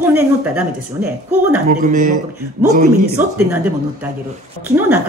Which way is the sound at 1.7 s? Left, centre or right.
Right.